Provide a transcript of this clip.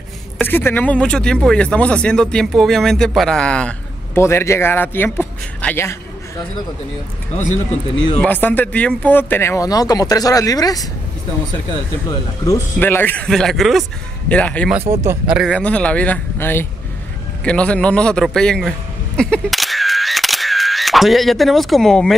Es que tenemos mucho tiempo y estamos haciendo tiempo, obviamente, para poder llegar a tiempo allá. Estamos haciendo contenido. Estamos haciendo contenido. Bastante tiempo tenemos, ¿no? Como 3 horas libres. Aquí estamos cerca del Templo de la Cruz. De la Cruz. Mira, hay más fotos, arriesgándose la vida. Ahí. Que no nos atropellen, güey. O sea, ya tenemos como media